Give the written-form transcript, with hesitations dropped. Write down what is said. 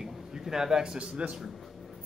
You can have access to this room.